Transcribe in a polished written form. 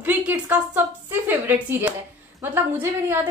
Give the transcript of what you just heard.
Kids का सबसे favourite serial है। मतलब मुझे भी नहीं याद।